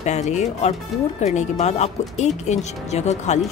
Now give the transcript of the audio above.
पहले और पोर करने के बाद आपको 1 इंच जगह खाली।